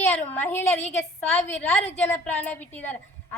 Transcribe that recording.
ಮಹಿಳೆಯರು, ಹೀಗೆ ಸಾವಿರಾರು ಜನ ಪ್ರಾಣ ಬಿಟ್ಟಿದ್ದಾರೆ.